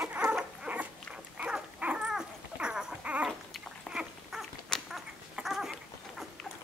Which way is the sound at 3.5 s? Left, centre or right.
Centre.